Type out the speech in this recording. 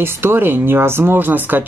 История невозможно скачать.